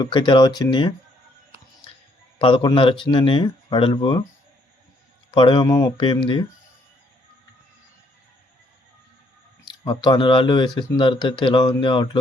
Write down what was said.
Look అయితే ఎలా వచ్చింది. 11.5 వచ్చిందండి వెడల్పు, పొడవేమో 38. మొత్తం అన్ని రాళ్ళు వేసేసిన తర్వాత అయితే ఎలా ఉంది అవుట్లుక్.